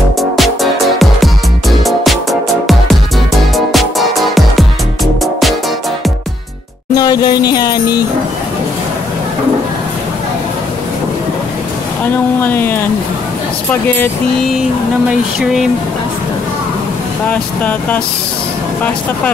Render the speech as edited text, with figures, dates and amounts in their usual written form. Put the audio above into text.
In order ni Honey. Anong ano yan? Spaghetti na may shrimp. Pasta, tas pasta pa.